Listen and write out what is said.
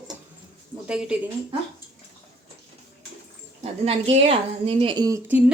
ಮುದ್ದೆಗಿಟ್ಟಿದ್ದೀನಿ. ಹಾಂ, ಅದು ನನಗೆ ನಿನ್ನೆ ಈ ತಿನ್ನೋ.